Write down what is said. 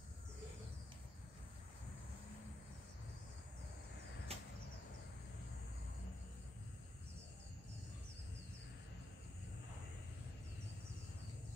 (no speech)